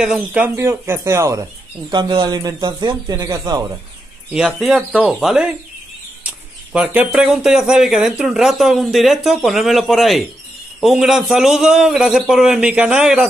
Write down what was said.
Queda un cambio que hacer ahora. Un cambio de alimentación tiene que hacer ahora. Y así a todo, ¿vale? Cualquier pregunta ya sabéis que dentro de un rato hago un directo, ponérmelo por ahí. Un gran saludo, gracias por ver mi canal, gracias.